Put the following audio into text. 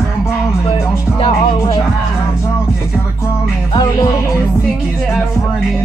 But not all the way. I don't know who sings it. I don't know.